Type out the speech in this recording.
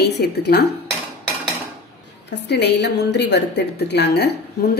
நெய் சேர்த்துக்கலாம். ஃபர்ஸ்ட் நெய்யில் முந்திரி வறுத்து எடுத்துக்கலாங்க. முந்திரி.